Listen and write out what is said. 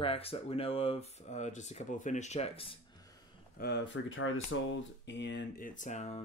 Cracks that we know of, just a couple of finish checks for guitar that sold, and it sounds.